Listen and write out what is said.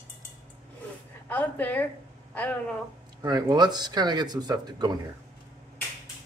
Out there. I don't know. All right, well, let's kind of get some stuff going here.